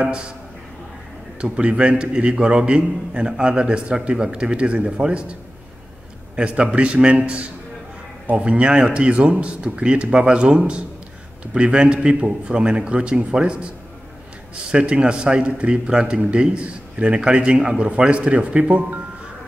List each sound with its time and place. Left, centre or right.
1.4 s a man's voice: right